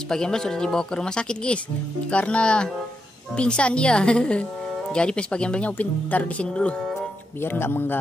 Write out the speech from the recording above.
Vespa Gembel sudah dibawa ke rumah sakit guys, karena pingsan dia. Jadi Vespa Gembelnya Upin taruh di sini dulu biar nggak mengganggu.